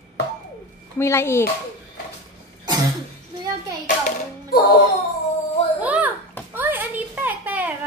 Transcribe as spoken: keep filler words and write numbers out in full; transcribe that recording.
มีอะไรอีก หนูอยากแกะอีกกล่องนึงมัน โอ้ โอ้ยอันนี้แปลกๆ